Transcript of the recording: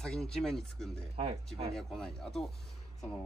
先に地面につくんで、自分には来ない。あとその。